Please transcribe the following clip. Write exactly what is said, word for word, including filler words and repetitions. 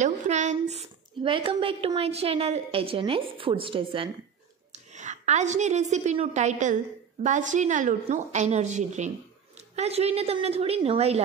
Hello friends, welcome back to my channel H N S Food Station. આજની રેસીપીનું title બાજરીના લોટનું energy drink. આ જોઈને તમને થોડી નવાઈ.